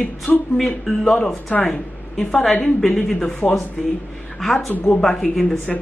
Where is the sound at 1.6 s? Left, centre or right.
Centre.